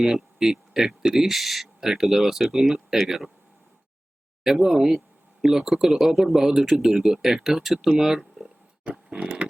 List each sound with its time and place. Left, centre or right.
0.0 s speech: centre
4.4 s speech: centre
8.8 s a sound: right